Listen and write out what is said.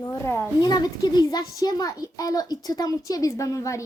No raz. Mnie nawet kiedyś za siema i elo i co tam u ciebie zbanowali.